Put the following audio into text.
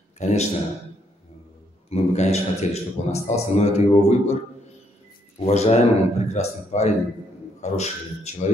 Конечно, мы бы, конечно, хотели, чтобы он остался, но это его выбор. Уважаемый, он прекрасный парень, хороший человек.